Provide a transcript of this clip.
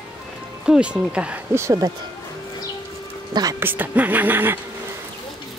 Вкусненько. Еще дать. Давай быстро. На, на, на, на.